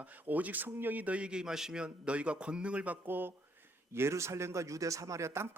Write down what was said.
오직 성령이 너희에게 임하시면 너희가 권능을 받고 예루살렘과 유대 사마리아 땅.